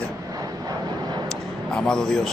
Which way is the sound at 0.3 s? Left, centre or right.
Right.